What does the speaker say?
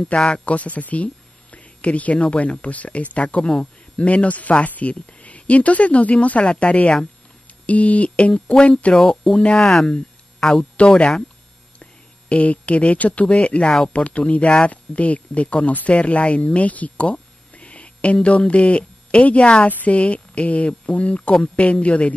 Cosas así, que dije, no, bueno, pues está como menos fácil. Y entonces nos dimos a la tarea y encuentro una autora que de hecho tuve la oportunidad de conocerla en México, en donde ella hace un compendio de